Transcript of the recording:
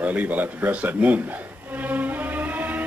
I leave, I'll have to dress that wound.